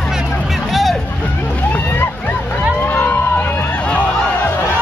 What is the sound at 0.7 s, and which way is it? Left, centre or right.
Boat, centre.